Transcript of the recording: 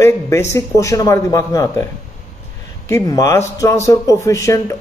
एक basic question हमारे दिमाग में आता है कि mass transfer coefficient.